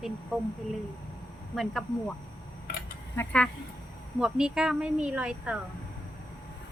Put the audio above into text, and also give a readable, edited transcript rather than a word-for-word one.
เป็นกลมไปเลย เหมือนกับหมวก นะคะ หมวกนี่ก็ไม่มีรอยต่อ